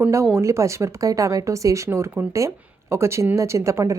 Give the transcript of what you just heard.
Only పచ్చిమిరపకాయ tomatoes వేసి నూరుకుంటే ఒక చిన్న చింతపండు.